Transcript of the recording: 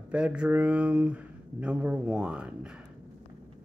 Bedroom number 1.